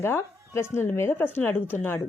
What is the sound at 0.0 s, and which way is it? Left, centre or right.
Speech, left.